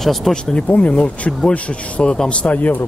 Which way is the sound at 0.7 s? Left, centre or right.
Left.